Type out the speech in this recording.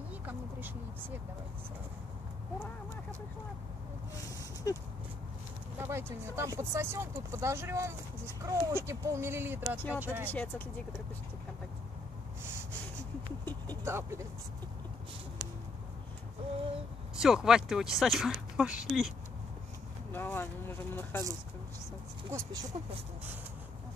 Ко мне пришли, всех давайте сразу. Ура, Маша пришла! Давайте у нее там подсосем, тут подожрем. Здесь кровушки пол-миллилитра Чем это отличается от людей, которые пишут тебе ВКонтакте? Да, блядь. Все, хватит его чесать, пошли. Да ладно, можем на ходу, скажу, чесаться. Господи, что кофе остался?